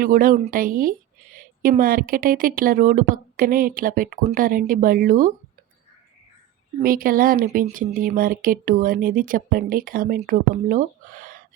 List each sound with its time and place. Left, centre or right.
0.0 s a woman's voice: right
6.8 s a woman's voice: right